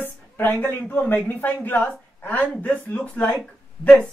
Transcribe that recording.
Triangle into a magnifying glass, and this looks like this.